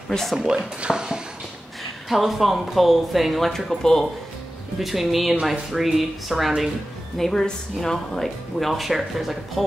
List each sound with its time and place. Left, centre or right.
0.4 s speech: centre
2.0 s speech: centre
4.7 s speech: centre
7.2 s speech: centre